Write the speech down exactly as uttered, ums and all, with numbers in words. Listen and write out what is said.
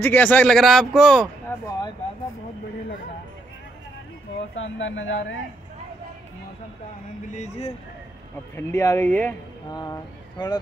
जी कैसा लग रहा है आपको? भाई बहुत बढ़िया लग रहा है, बहुत शानदार नज़ारे हैं, मौसम का आनंद लीजिए। अब ठंडी आ गई है। हाँ थोड़ा।